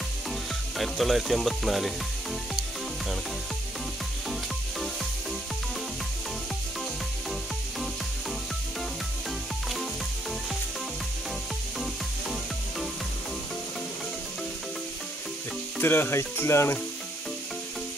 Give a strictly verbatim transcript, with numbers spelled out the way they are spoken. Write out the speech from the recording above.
ആയിരത്തി തൊള്ളായിരത്തി എൺപത്തിനാല് ആണ്. എത്ര ഹൈറ്റിലാണ്.